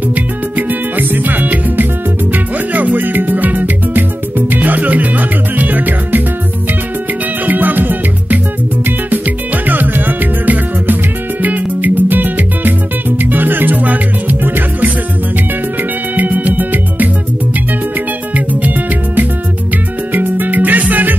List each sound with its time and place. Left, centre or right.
0.1 s music: right
7.4 s music: right
9.7 s music: right
16.2 s music: right
18.3 s music: right
20.1 s music: right